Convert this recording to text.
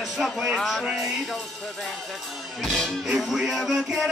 Subway train. If we ever get.